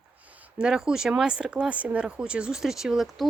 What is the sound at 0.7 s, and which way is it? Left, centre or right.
A woman's voice, centre.